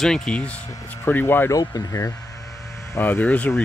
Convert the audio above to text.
Zinky's. It's pretty wide open here. There is a